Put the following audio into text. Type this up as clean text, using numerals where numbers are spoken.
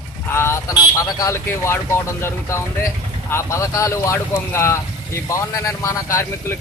అతను పథకాలకి వాడుకోవడం జరుగుతూ ఉంది. ఆ పథకాలు వాడుకోగా ఈ భవన నిర్మాణ కార్మికులకి.